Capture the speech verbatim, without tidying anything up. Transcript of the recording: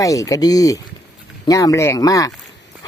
ก็ดี ยามแรงมา